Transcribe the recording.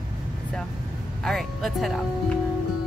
So, all right, let's head out.